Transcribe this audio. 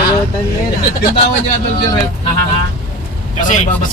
Yung tawa niya, Tol Jerel. Kasi.